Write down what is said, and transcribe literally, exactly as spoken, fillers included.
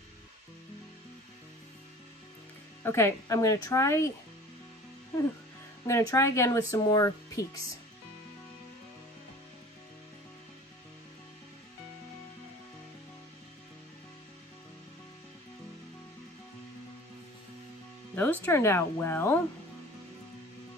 Okay, I'm gonna try, I'm gonna try again with some more peaks. Those turned out well.